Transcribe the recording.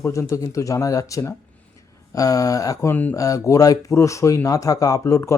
পর্যন্ত কিন্তু জানা যাচ্ছে না। এখন গোড়ায় পুরো সই না থাকা আপলোড করা।